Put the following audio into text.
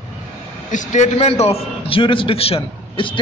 Statement of jurisdiction.